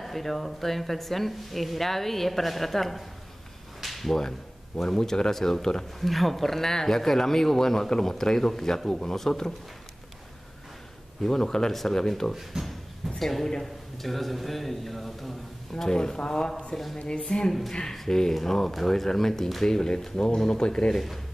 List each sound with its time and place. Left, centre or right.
0.0 s speech: centre
3.8 s a sound: centre
4.8 s speech: centre
5.9 s speech: centre
11.2 s speech: centre
12.6 s speech: right
13.2 s a man's voice: centre
15.7 s speech: left
17.9 s speech: centre
20.9 s a man's voice: centre